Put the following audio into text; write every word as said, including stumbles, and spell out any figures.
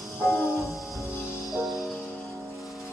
No.